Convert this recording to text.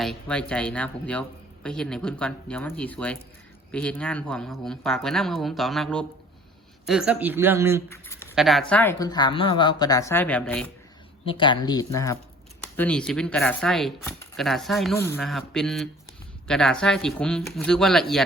ไว้ใจนะผมเดี๋ยวไปเฮ็ดให้เพิ่นก่อนเดี๋ยวมันสิสวย ไปเฮ็ดงานพร้อมครับผมฝากไว้นำครับผมตอกนักรบ เออกับอีกเรื่องหนึ่งกระดาษทรายเพิ่นถามมาว่าเอากระดาษทรายแบบใด ในการรีดนะครับ ตัวนี้สิเป็นกระดาษทรายนุ่มนะครับ เป็น กระดาษทรายที่ผมรู้สึกว่าละเอียด